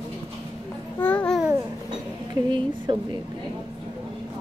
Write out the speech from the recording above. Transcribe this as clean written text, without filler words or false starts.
Que isso, baby?